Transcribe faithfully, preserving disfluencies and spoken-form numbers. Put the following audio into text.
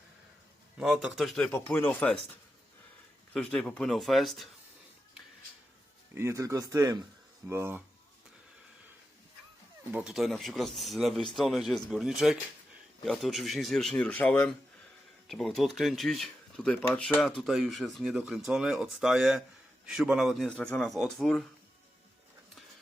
No to ktoś tutaj popłynął fest. Ktoś tutaj popłynął fest. I nie tylko z tym, bo bo tutaj na przykład z lewej strony, gdzie jest zbiorniczek, ja tu oczywiście nic nie, nie ruszałem. Trzeba go tu odkręcić. Tutaj patrzę, a tutaj już jest niedokręcony, odstaje. Śruba nawet nie jest trafiona w otwór.